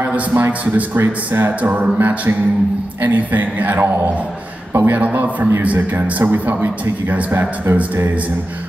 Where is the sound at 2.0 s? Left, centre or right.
Right.